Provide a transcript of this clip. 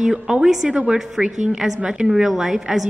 You always say the word freaking as much in real life as you